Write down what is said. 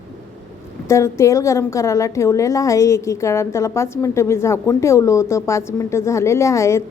तर तेल गरम करायला ठेवलेलं आहे एकीकडं आणि त्याला 5 मिनटं मी झाकून ठेवलं होतं. 5 मिनटं झालेले आहेत.